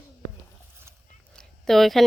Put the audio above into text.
তো এখানে।